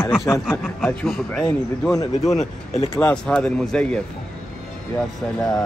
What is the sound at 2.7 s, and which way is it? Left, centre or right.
Speech, centre.